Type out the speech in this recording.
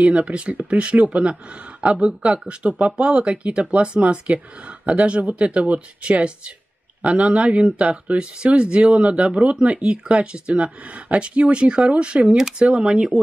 Пришлепана, абы как что попало, какие-то пластмасски. А даже вот эта вот часть, она на винтах. То есть все сделано добротно и качественно. Очки очень хорошие, мне в целом они